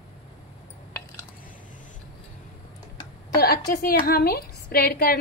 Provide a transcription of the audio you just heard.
तो अच्छे से यहाँ हमें स्प्रेड करना।